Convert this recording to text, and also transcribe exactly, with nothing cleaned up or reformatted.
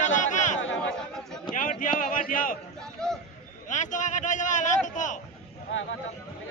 ଠିଆ ଠିଆ ବାବା, ଠିଆ। ଲାଷ୍ଟ କାକା, ଡଇ ଦେବା ଲାଷ୍ଟ ତ।